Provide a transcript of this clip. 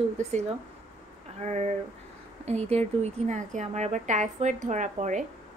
চলতেছিল। আর ঈদের 2 দিন আগে আমার আবার টাইফয়েড ধরা পড়ে।